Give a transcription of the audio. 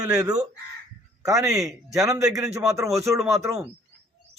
లేదు. కానీ జనం దగ్గర నుంచి మాత్రం వసూళ్ళు మాత్రం.